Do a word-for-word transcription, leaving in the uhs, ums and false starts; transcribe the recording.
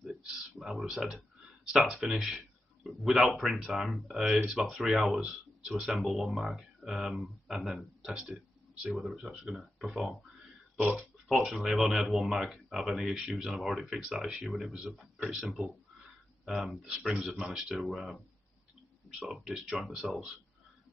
It's, I would have said, start to finish, without print time, uh, it's about three hours to assemble one mag, um, and then test it, see whether it's actually gonna perform. But fortunately, I've only had one mag have any issues, and I've already fixed that issue, and it was a pretty simple. Um, the springs have managed to uh, sort of disjoint themselves.